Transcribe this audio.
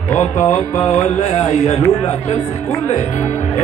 הופה הופה עולה, ילולה, אתם שיחקו לי.